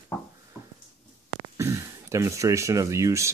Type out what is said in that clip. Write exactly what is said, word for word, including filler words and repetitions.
Demonstration of the use.